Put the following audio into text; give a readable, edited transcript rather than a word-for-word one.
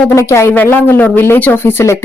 പരിശോധനയ്ക്കായി വെള്ളാങ്ങല്ലൂർ വില്ലേജ് ഓഫീസിലെത്തി.